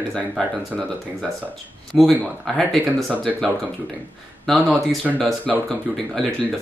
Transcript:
Design patterns and other things as such. Moving on, I had taken the subject cloud computing. Now Northeastern does cloud computing a little differently.